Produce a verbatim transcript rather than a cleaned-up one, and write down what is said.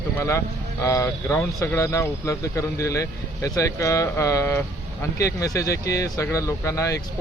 तुम्हाला ग्राउंड सगळ्यांना उपलब्ध करून दिलेलं आहे. याचा एक अ, आणखी एक मेसेज आहे की सगळ्या लोकांना एक.